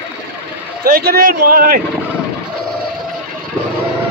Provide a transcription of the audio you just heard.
Take it in, Y.